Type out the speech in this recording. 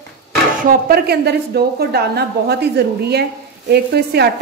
Shopper के अंदर इस डो को डालना बहुत ही ज़रूरी है। एक तो इससे आटा